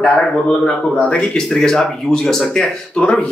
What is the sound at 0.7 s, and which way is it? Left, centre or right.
Speech, centre.